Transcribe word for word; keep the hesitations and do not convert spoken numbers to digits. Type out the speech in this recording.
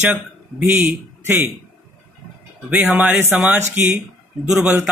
भी थे। वे हमारे समाज की दुर्बलता।